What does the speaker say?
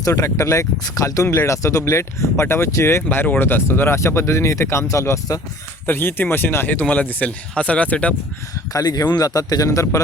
तो ट्रॅक्टरला एक खालतून ब्लेड असतो, तो ब्लेड पटापट चिरे बाहेर ओढत असतो. तर अशा पद्धतीने इथे काम चालू असतं. तर ही ती मशीन आहे, तुम्हाला दिसेल. हा सगळा सेटअप खाली घेऊन जातात, त्याच्यानंतर परत.